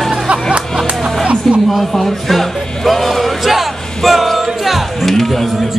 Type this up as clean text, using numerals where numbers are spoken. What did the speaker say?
He's giving high fives for it. Well, you guys are going to be.